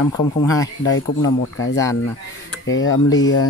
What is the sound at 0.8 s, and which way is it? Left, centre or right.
Speech, left.